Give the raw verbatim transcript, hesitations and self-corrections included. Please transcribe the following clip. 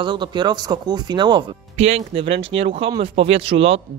Dopiero w skoku finałowym. Piękny, wręcz nieruchomy w powietrzu lot.